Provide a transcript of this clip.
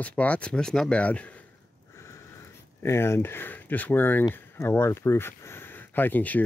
Spots, but it's not bad. And just wearing our waterproof hiking shoes.